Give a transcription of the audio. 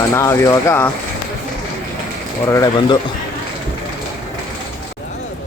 ನಾವಿವಾಗ ಹೊರಗಡೆ ಬಂದು.